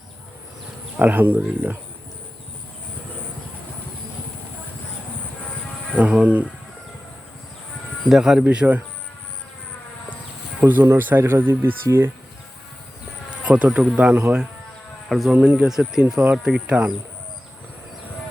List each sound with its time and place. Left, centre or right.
0.9 s speech: right
5.9 s speech: centre
8.1 s speech: centre
10.6 s speech: right
13.4 s speech: centre